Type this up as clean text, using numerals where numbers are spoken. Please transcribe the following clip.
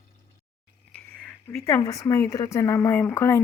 Witam Was, moi drodzy, na moim kolejnym